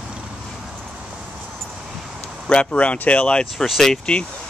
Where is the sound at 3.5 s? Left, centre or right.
Centre.